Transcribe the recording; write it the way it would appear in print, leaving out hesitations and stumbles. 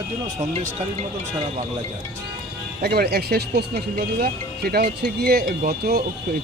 জন্য সন্দেশখালির মতন সারা বাংলা যাচ্ছে। একেবারে এক শেষ প্রশ্ন সুব্রতদা, সেটা হচ্ছে গিয়ে গত